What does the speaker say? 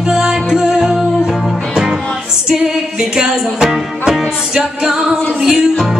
Like glue, stick because I'm stuck on you.